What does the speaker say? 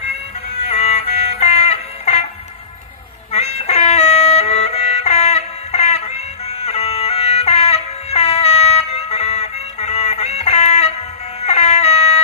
(no speech)